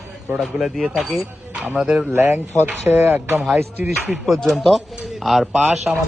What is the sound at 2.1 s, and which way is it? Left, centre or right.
Speech, right.